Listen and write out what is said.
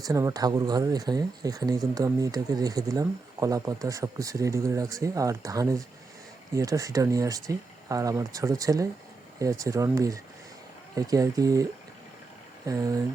আমার ঠাকুর ঘরের এখানে এখানে কিন্তু আমি এটাকে রেখে দিলাম, কলা পাতা সব কিছু রেডি করে রাখছি। আর ধানের ইয়েটা সেটাও নিয়ে আসছি। আর আমার ছোট ছেলে এ হচ্ছে রণবীর, একে আর কি।